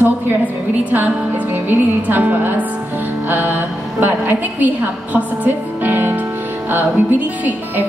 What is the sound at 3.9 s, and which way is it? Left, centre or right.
A woman's voice, right.